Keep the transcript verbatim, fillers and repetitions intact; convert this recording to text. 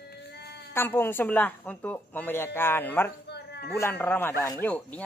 kampung sebelah untuk memeriahkan bulan Ramadan. Yuk.